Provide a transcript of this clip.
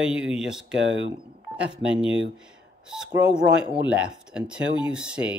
You just go F menu, scroll right or left until you see